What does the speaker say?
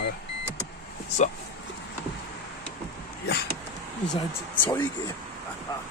So. Ja, ihr seid Zeuge.